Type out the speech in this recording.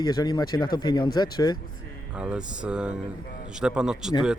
Jeżeli macie na to pieniądze, czy... Ale źle pan odczytuje.